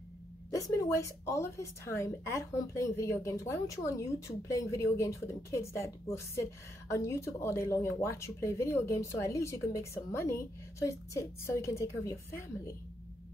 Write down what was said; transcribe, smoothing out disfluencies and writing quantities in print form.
This man wastes all of his time at home playing video games. Why don't you on YouTube playing video games for them kids that will sit on YouTube all day long and watch you play video games, so at least you can make some money so you can take care of your family?